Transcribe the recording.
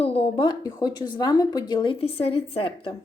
Лоба і хочу з вами поділитися рецептом.